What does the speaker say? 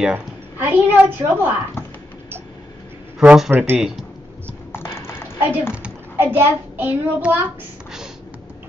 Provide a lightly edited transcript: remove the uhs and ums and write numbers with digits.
How do you know it's Roblox? Who else would it be? A dev in Roblox?